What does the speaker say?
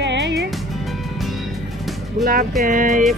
हैं ये गुलाब के हैं, ये।